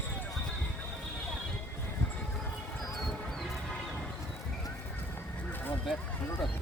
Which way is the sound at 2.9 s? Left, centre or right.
Centre.